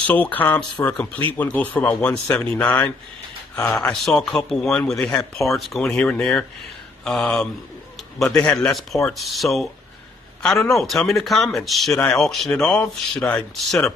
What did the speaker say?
Sold comps for a complete one goes for about $179. I saw a couple one where they had parts going here and there, but they had less parts. So I don't know. Tell me in the comments. Should I auction it off? Should I set a